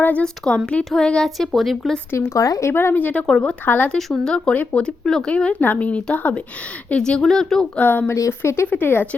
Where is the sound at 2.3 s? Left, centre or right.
Left.